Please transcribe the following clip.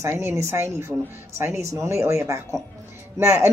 Cyanine ne cyanide no, cyanide no, ɔno ɔyɛ baako. Na.